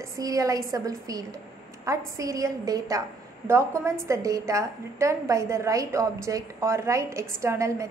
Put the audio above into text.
Serializable field. At serial data documents the data returned by the write object or write external method.